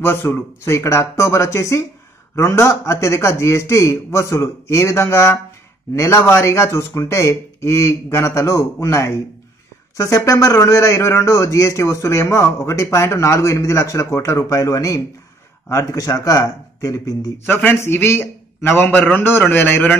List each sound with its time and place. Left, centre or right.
0.0 s a man's voice: left
17.5 s a man's voice: left